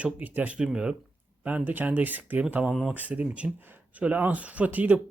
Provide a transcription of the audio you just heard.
Çok ihtiyaç duymuyorum. Ben de kendi eksiklerimi tamamlamak istediğim için şöyle Ansu Fati'yi de.